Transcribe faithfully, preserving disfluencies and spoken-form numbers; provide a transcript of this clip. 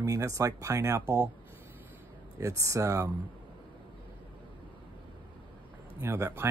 I mean, it's like pineapple. It's, um, you know, that pineapple.